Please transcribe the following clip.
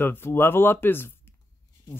The level up is